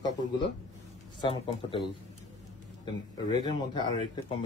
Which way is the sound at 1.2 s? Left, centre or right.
Centre.